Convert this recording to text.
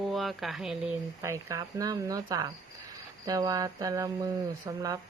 ก็ให้เล่นไปกลับนำเนาะจ้ะ แต่ว่าแต่ละมื้อสำหรับ